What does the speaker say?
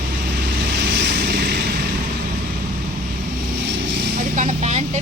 அதுக்கான பேண்ட்டு.